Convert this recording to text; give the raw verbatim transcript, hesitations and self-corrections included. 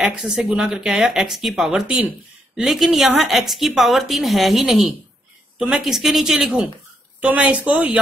x से गुना करके आया x की पावर तीन, लेकिन यहां x की पावर तीन है ही नहीं, तो मैं किसके नीचे लिखूं? तो मैं इसको।